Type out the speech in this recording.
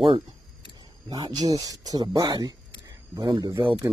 Work, not just to the body, but I'm developing.